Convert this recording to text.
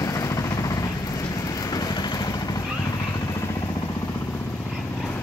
(no speech)